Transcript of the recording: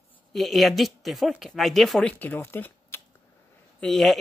Jeg dytter folk. Nei, det får du ikke lov til. Jeg,